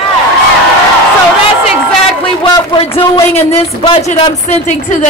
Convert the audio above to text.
So that's exactly what we're doing in this budget I'm sending to the